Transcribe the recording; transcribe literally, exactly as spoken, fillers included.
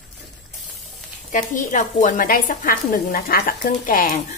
กะทิเรากวนมาได้สักพักหนึ่งนะคะกับเครื่องแกง